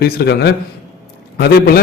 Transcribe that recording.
பேசியிருக்காங்க. அதே போல்.